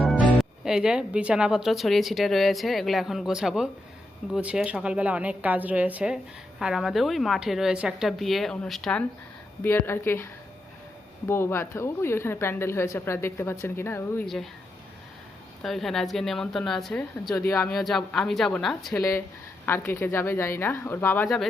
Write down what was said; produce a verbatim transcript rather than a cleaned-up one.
এই যে বিছানাপত্র ছড়িয়ে ছিটে রয়েছে, এগুলো এখন গোছাবো। গুছিয়ে সকালবেলা অনেক কাজ রয়েছে। আর আমাদের ওই মাঠে রয়েছে একটা বিয়ে অনুষ্ঠান, বিয়ের আর কি বউ ভাত। ওই ওইখানে প্যান্ডেল হয়েছে, আপনারা দেখতে পাচ্ছেন কি না, ওই যে। তো ওইখানে আজকে নেমন্তন্ন আছে, যদিও আমিও যাব, আমি যাব না, ছেলে আর কে কে যাবে জানি না, ওর বাবা যাবে।